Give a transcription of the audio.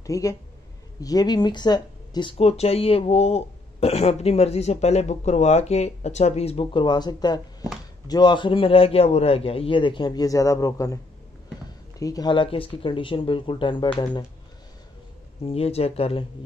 ठीक है, ये भी मिक्स है, जिसको चाहिए वो अपनी मर्ज़ी से पहले बुक करवा के अच्छा पीस बुक करवा सकता है। जो आखिर में रह गया वो रह गया। ये देखें, अब ये ज़्यादा ब्रोकन है, ठीक है, हालांकि इसकी कंडीशन बिल्कुल 10/10 है। ये चेक कर लें।